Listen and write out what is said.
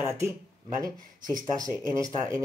ti, ¿vale? Si estás en